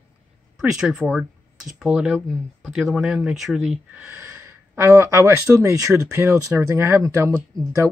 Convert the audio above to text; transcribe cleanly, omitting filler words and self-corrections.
Pretty straightforward. Just pull it out and put the other one in. Make sure the I still made sure the pinouts and everything. I haven't dealt